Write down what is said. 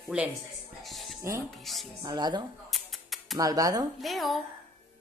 Olent. Eh? Malvado. Malvado. Leo.